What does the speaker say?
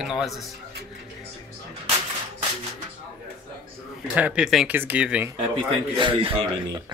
Nozes. Happy Thanksgiving. Happy Thanksgiving.